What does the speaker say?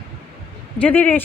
যদি।